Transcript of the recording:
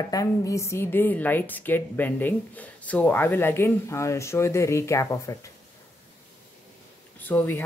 That time we see the lights get bending. So I will again show you the recap of it. So we